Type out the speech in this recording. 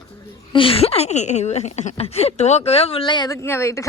தூக்கவே முடியல, எதுக்குங்க வெயிட்?